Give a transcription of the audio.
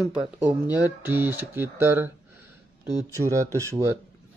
4 ohmnya di sekitar 700 watt.